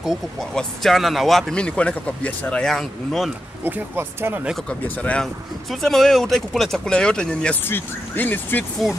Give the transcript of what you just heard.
Huko kwa wasichana na wapi, mimi nilikuwa naweka kwa biashara yangu, unaona? Ukiweka kwa wasichana naweka kwa biashara yangu. Si usema wewe hutaki kukula chakula yoyote yenye ni ya street. Hii ni street food.